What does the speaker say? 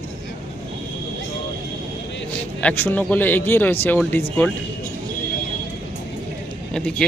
1-0 গোলে এগিয়ে রয়েছে old is gold. এদিকে।